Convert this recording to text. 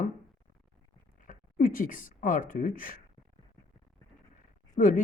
3x artı 3 bölü.